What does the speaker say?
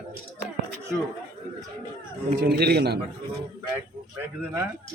తిరిగినాను. Bag bag ఇదేనా?